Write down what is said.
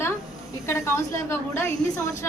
ఇక్కడ కౌన్సిలర్గా కూడా ఇన్ని సంవత్సరాలు.